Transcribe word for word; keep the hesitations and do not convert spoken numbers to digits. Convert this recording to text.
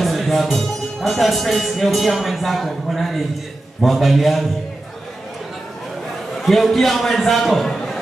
Mwenzako. Tafuta space, geukia mwenzako, mwonane hivi. Mwangaliane. Geukia mwenzako.